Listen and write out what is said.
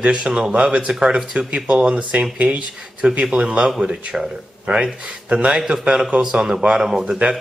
Additional love. It's a card of two people on the same page, two people in love with each other, right? The Knight of Pentacles on the bottom of the deck.